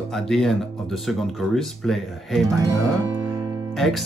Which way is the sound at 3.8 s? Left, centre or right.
Centre.